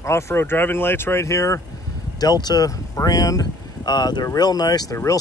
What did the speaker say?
Off-road driving lights right here, Delta brand. They're real nice, they're real